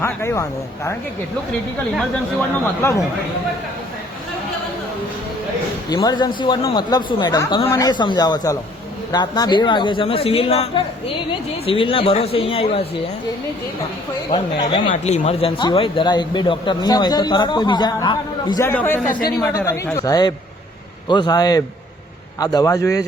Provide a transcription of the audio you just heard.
હા, કઈ વાંધો નહીં. કારણ કે કેટલું ક્રિટિકલ ઇમરજન્સી વોર્ડનો મતલબ હું, ઇમરજન્સી વોર્ડનો મતલબ શું મેડમ? તમે મને એ સમજાવો. ચાલો, રાતના 2 વાગે છે, અમે સિવિલના ભરોસે અહીંયા આવ્યા છીએ. પણ મેડમ, આટલી ઇમરજન્સી હોય, જરા એક બે ડોક્ટર નહીં હોય તો તરત કોઈ બીજા ડોક્ટરને શેની માટે રાખ્યા? સાહેબ, ઓ સાહેબ, આ દવા જોઈએ છે.